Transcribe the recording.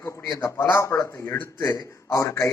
இருக்கக்கூடிய இந்த பலாப்பழத்தை எடுத்து அவர் கையில்.